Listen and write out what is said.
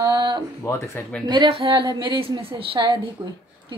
बहुत एक्साइटमेंट है। मेरा ख्याल है मेरे इसमें से शायद ही कोई।